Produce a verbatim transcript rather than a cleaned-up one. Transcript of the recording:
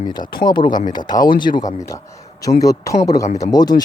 통합으로 갑니다. 다원주의로 갑니다. 종교 통합으로 갑니다. 모든.